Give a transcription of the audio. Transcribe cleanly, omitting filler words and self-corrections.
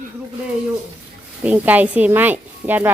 ลูกเดอยู่ ปิ้งไก่สี่ไม้ยันว่า